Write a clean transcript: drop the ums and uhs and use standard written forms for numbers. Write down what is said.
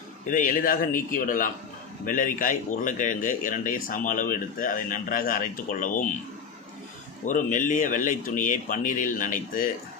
இதை எளிதாக நீக்கிவிடலாம். வெள்ளரிக்காய், உருளைக்கிழங்கு இரண்டையும் சம அளவு எடுத்து அதை நன்றாக அரைத்து கொள்ளவும். ஒரு மெல்லிய வெள்ளை துணியை பன்னீரில் நனைத்து.